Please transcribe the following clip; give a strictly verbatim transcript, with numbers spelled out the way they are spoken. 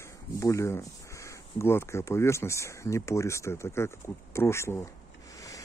Более гладкая поверхность, не пористая, такая, как у прошлого.